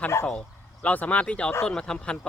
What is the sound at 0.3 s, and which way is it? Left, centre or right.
Speech, left.